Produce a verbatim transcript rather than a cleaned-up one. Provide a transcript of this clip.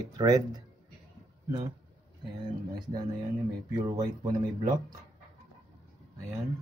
Red, no? Ayan, mga isda na yan. May pure white po na may black. Ayan.